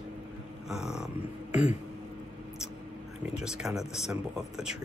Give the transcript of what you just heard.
I mean, just kind of the symbol of the tree.